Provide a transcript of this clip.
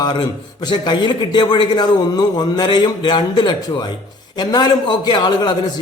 പക്ഷെ കയ്യിൽ കിട്ടിയപ്പോഴേക്കും അത് 1, 1.5ഉം 2 ലക്ഷവുമായി. എന്നാലും ഓക്കെ, ആളുകൾ അതിനെ.